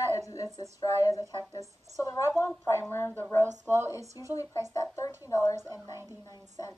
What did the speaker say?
It's as dry as a cactus. So the Revlon primer, the Rose Glow, is usually priced at $13.99.